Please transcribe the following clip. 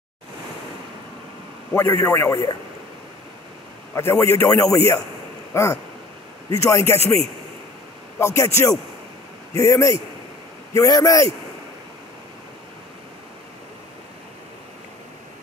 What are you doing over here? I said, what are you doing over here? Huh? You trying to catch me? I'll catch you! You hear me? You hear me?